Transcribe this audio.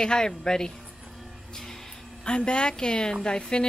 Hey, hi everybody. I'm back and I finished.